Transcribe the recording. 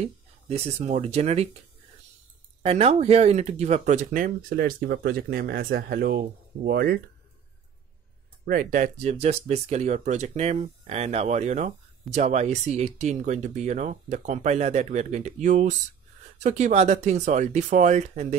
This is more generic. And now here you need to give a project name. So let's give a project name as a hello world, right? That's just basically your project name, and our, you know, Java SE 18 going to be, you know, the compiler that we are going to use. So keep other things all default, and then